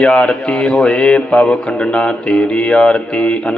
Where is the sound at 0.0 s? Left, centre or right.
Left.